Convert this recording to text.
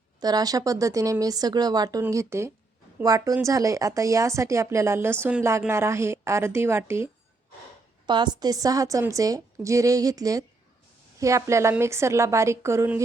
तर अशा पद्धतीने मी सगळं वाटून घेते. वाटून झालंय. आता यासाठी आपल्याला लसूण लागणार आहे अर्धी वाटी, 5 ते 6 चमचे जिरे घेतलेत. हे आपल्याला मिक्सरला बारीक करून.